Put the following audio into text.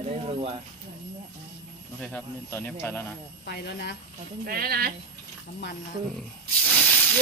ได้รัว โอเคครับนี่ตอนนี้ไปแล้วนะ ไปแล้วนะ ไปแล้วนะ น้ำมันนะ